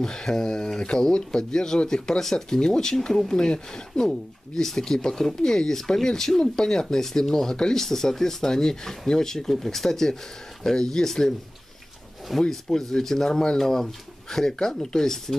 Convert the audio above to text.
Колоть, поддерживать их. Поросятки не очень крупные, ну, есть такие покрупнее, есть помельче. Ну, понятно, если много количества, соответственно, они не очень крупные. Кстати, если вы используете нормального хряка, ну, то есть